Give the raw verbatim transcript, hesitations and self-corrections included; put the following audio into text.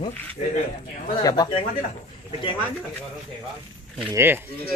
เสียบปะ แกงมันดิล่ะไปแกงมันดิล่ะ นี่